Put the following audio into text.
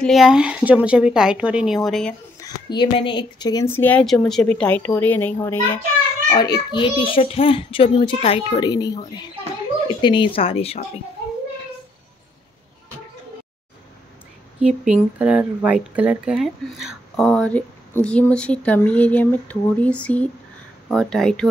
लिया है जो मुझे अभी टाइट हो रही नहीं हो रही है। ये मैंने एक जेगिंस लिया है जो मुझे अभी टाइट हो रही है नहीं हो रही है। और एक ये टी शर्ट है जो अभी मुझे टाइट हो रही नहीं हो रही है। इतनी सारी शॉपिंग। ये pink colour white colour का है और ये मुझे टमी एरिया में थोड़ी सी और टाइट हो।